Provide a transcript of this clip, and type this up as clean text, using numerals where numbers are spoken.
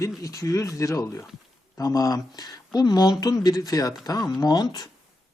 1200 lira oluyor. Tamam. Bu montun bir fiyatı, tamam mı? Mont.